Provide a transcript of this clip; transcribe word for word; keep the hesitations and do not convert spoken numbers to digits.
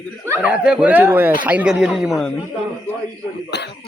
করেছি, সাইনকে দিয়ে দিয়েছি মনে হয় আমি।